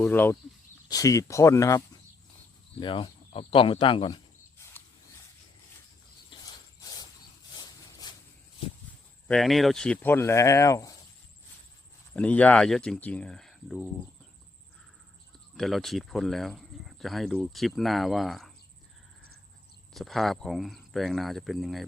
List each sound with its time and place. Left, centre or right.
0.0 s speech: centre
2.8 s speech: left
6.3 s cricket: centre
7.5 s a sound: centre
9.2 s speech: centre
12.1 s speech: centre
15.5 s speech: centre
19.9 s speech: centre